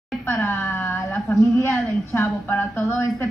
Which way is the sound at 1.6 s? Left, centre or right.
Left.